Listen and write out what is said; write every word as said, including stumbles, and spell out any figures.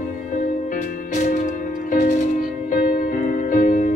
(no speech)